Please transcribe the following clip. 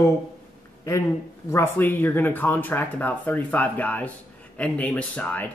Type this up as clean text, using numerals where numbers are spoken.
And roughly you're going to contract about 35 guys and name a side.